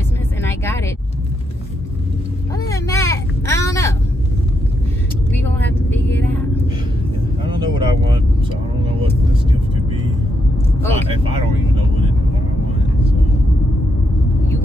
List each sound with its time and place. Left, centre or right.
0.4 s vehicle: centre
2.5 s a sound: centre
5.9 s vehicle: centre
7.4 s vehicle: centre
11.1 s vehicle: centre